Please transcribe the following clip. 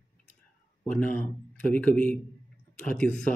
वरना कभी कभी अति उत्साह।